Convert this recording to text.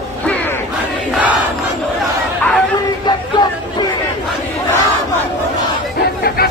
আওয়ামী লীগের।